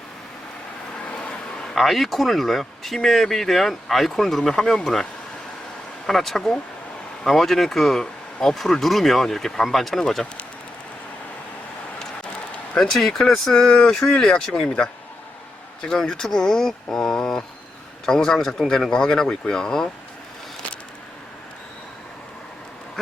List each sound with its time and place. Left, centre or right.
0.9 s vehicle: left
1.6 s speech: centre
6.1 s speech: centre
12.7 s speech: centre